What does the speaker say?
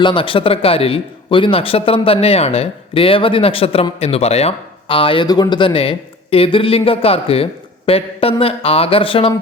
നക്ഷത്രക്കാരിൽ ഒരു നക്ഷത്രം തന്നെയാണ് രേവതി നക്ഷത്രം എന്ന് പറയാം. ആയതുകൊണ്ട് തന്നെ എതിർലിംഗക്കാർക്ക് പെട്ടെന്ന് ആകർഷണം.